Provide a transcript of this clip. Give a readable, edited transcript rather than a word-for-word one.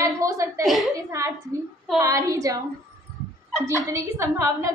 हो सकता है उसके साथ भी हार ही जाऊं, जीतने की संभावना।